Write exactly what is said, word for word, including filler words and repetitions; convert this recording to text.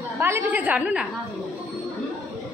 बाले पछि झर्नु न।